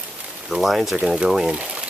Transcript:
The lines are going to go in.